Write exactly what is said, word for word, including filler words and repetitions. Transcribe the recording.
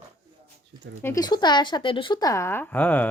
এ কি সুতার সাথে? এটা সুতা? হ্যাঁ।